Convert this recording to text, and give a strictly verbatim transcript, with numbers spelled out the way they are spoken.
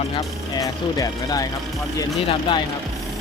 ครับแอร์สู้แดดไม่ได้ครับ ความเย็นที่ทำได้ครับ